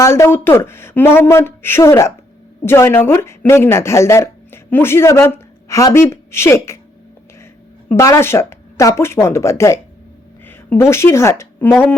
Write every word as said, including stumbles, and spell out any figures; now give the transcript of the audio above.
Malda Uttar Mohammad Sohrab, Joynagar Meghnad Haldar, Murshidabad Habib Sheikh, Barasat Tapas Bandyopadhyay, Basirhat Mohammad.